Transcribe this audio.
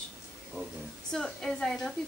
Okay. So it's either people.